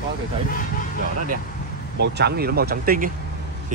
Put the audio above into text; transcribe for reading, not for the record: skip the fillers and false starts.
Có thể thấy nhỏ rất đẹp. Màu trắng thì nó màu trắng tinh ấy.